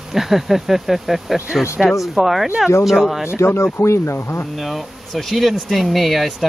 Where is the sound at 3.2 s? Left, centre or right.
Left.